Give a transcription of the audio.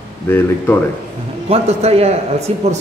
De electores. ¿Cuánto está ya al 100%?